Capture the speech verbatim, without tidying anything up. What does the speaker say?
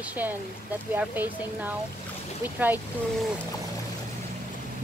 That we are facing now, we try to.